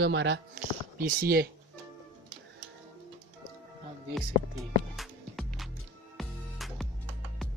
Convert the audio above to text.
हमारा पीसी है, आप देख सकते हैं।